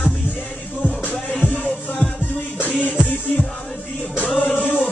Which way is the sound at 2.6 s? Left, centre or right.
Left.